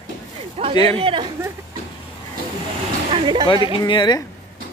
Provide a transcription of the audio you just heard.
कति किन्ने अरे?